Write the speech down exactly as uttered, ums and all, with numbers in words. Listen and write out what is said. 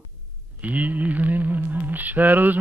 Evening shadows.